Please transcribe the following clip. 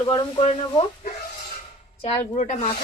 গরম করে নেব। চাল গুঁড়োটা মাখা।